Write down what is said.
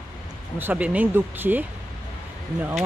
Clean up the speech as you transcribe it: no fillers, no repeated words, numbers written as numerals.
Não saber nem do que, não.